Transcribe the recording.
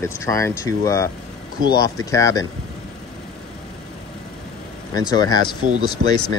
It's trying to cool off the cabin. And so it has full displacement.